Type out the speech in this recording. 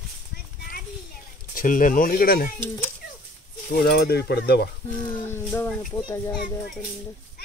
છેલ્લે નો નીકળે ને તો જ આવવા દેવી પડે દવા. દવાના પોતા જવા દેવા પડે અંદર.